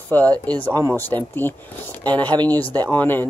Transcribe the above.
Is almost empty, and I haven't used the Onan.